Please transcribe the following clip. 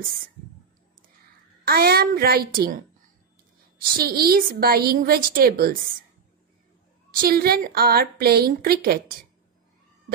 I am writing. She is buying vegetables. Children are playing cricket.